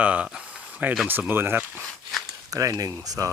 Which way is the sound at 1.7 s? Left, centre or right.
Centre.